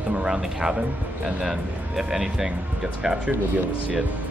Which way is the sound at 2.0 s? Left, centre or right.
Centre.